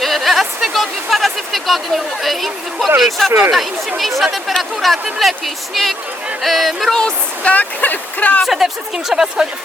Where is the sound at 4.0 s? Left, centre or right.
Centre.